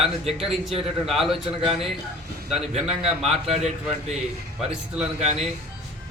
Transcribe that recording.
దాన్ని ధిక్కరించేటటువంటి ఆలోచన కానీ, దాన్ని భిన్నంగా మాట్లాడేటువంటి పరిస్థితులను కానీ.